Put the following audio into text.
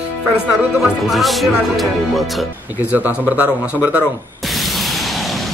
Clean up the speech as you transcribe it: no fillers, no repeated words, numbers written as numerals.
Fans Naruto pasti paham nih rasanya. Ikizot langsung bertarung, langsung bertarung.